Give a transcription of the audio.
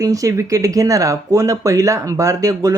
300 wicket घेणारा कोण पहिला भारतीय?